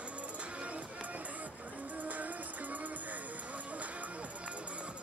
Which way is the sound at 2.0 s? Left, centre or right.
Right.